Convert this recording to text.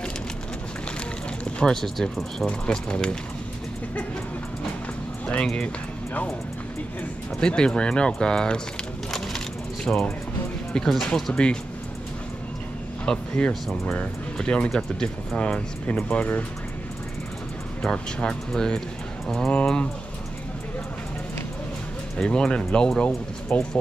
The price is different, so that's not it. Dang it. No. I think they ran out, guys. So, because it's supposed to be up here somewhere, but they only got the different kinds. Peanut butter, dark chocolate. They want in Lodo with this fofo.